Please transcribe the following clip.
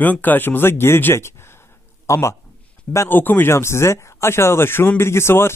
Karşımıza gelecek. Ama ben okumayacağım size. Aşağıda da şunun bilgisi var.